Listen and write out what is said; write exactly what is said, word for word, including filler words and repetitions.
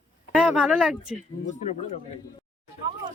হ্যাঁ, ভালো লাগছে।